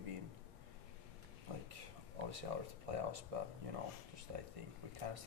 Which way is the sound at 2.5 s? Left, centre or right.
Right.